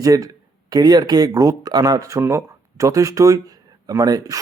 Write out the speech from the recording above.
নিজের কেরিয়ারকে গ্রোথ আনার জন্য যথেষ্টই মানে।